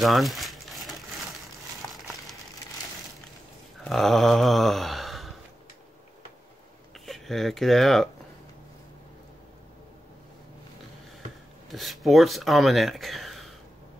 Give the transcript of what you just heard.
On. Ah, check it out. The Sports Almanac.